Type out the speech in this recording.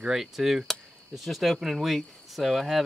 Great too. It's just opening week, so I